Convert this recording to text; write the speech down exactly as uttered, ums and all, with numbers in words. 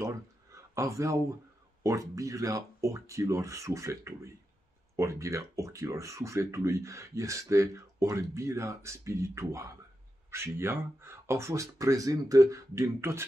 Aveau orbirea ochilor sufletului. Orbirea ochilor sufletului este orbirea spirituală și ea a fost prezentă din toți.